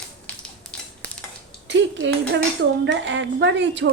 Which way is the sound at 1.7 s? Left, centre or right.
Right.